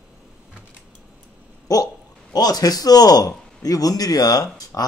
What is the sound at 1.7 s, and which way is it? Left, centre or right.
A man's voice, left.